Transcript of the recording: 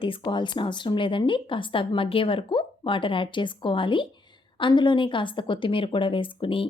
తీసుకోవాల్సిన అవసరం లేదండి. కాస్త మగ్గే వరకు వాటర్ యాడ్ చేసుకోవాలి. అందులోనే కాస్త కొత్తిమీర కూడా వేసుకుని.